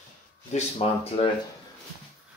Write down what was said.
Dismantled.